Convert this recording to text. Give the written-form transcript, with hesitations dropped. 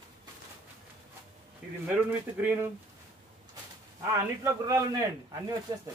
ఇది maroon with green. అన్నిట్లో గుర్రాలు ఉన్నాయండి, అన్నీ వచ్చేస్తాయి.